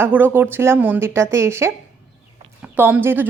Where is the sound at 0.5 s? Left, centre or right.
Right.